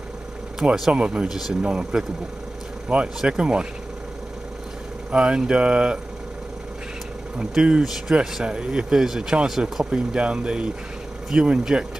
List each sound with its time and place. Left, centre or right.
0.6 s speech: centre
3.2 s speech: centre
5.1 s speech: centre
7.3 s speech: centre